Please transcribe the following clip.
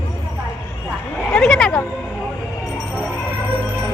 এদিকে তাকাও।